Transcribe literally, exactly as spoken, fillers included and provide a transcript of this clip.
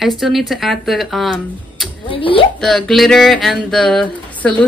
I still need to add the um the glitter and the solution.